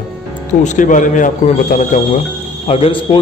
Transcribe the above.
तो उसके बारे में आपको मैं बताना चाहूँगा। अगर सपोज